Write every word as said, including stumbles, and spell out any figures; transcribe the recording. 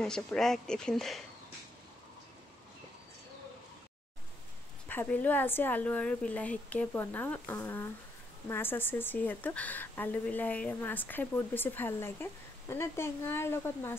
হৈছে পূৰা এক টিফিন। ভাবিলোঁ আজি আলু আৰু বিলাহীকে বনাওঁ, মাছ আছে যিহেতু। আলু বিলাহীৰে মাছ খাই বহুত বেছি ভাল লাগে, মানে টেঙাৰ লগত মাছ।